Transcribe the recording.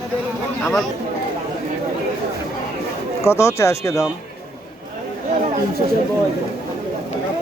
আমার কত হচ্ছে আজকে দাম?